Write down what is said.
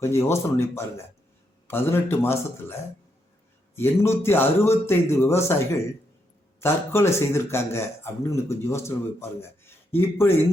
கொஞ்சம் யோசனை பண்ணி பாருங்க. 18 மாசத்துல 865 விவசாயிகள் தற்கொலை செய்திருக்காங்க அப்படின்னு கொஞ்சம் யோசனை பண்ணி பாருங்க. இப்போ.